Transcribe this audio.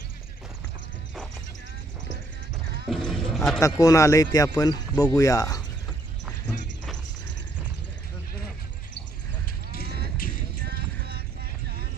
आता कोण आलंय ते आपण बघूया.